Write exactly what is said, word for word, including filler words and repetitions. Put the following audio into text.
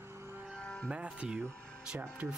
Matthew chapter